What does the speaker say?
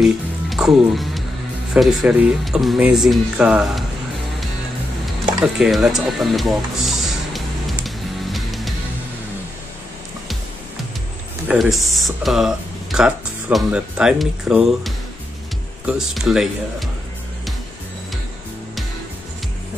Cool, very very amazing car. Okay, let's open the box. There is a card from the Timemicro Ghost Player.